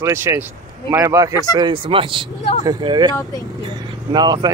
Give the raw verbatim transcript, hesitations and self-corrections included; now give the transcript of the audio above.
Let's change. My back is much. No, no, thank you. No, thank.